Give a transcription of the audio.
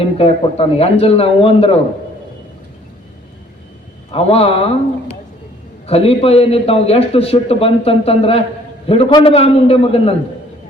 ನಿಮ್ ಕೈ ಕೊಟ್ಟಾನ. ಎಂಜಲ್ ನಾವು ಅಂದ್ರ ಅವ್ರು. ಅವ ಖಲೀಫ ಏನಿದ್ದ, ಅವಾಗ ಎಷ್ಟು ಸಿಟ್ಟು ಬಂತಂತಂದ್ರ ಹಿಡ್ಕೊಂಡು ಬಾ ಮುಂಡೆ ಮಗನ್ ನಂದು.